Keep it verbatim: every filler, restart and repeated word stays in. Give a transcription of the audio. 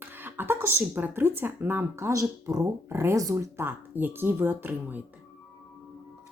А також імператриця нам каже про результат, який ви отримуєте.